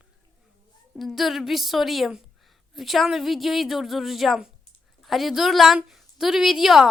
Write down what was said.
Dur bir sorayım. Şu anda videoyu durduracağım. Hadi dur lan. Dur video.